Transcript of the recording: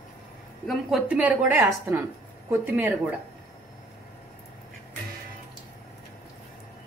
ఇక కొత్తిమీర కూడా వేస్తున్నాను, కొత్తిమీర కూడా.